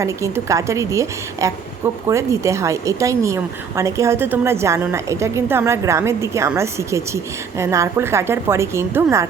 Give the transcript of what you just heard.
কিন্তু কাটারি দিয়ে এক কোপ করে দিতে হয়, এটাই নিয়ম। অনেকে হয়তো তোমরা জানো না, এটা কিন্তু আমরা গ্রামের দিকে আমরা শিখেছি। নারকোল কাটার পরে কিন্তু।